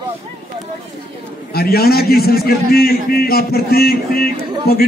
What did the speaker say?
हरियाणा की संस्कृति का प्रतीक पगड़ी।